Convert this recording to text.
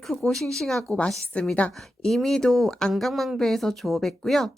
크고 싱싱하고 맛있습니다. 이미도 안강망배에서 조업했고요.